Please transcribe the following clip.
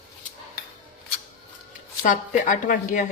7 ते 8 वांगी आहेत.